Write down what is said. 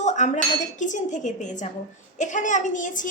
আমরা আমাদের কিচেন থেকে পেয়ে যাব। এখানে আমি নিয়েছি।